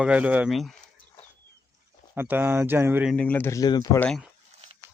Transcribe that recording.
बघायलो आम्ही. आता जानेवारी एंडिंगला धरलेलं फळ आहे.